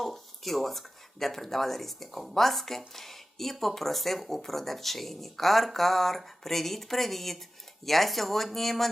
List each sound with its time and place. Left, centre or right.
0.0 s speech: centre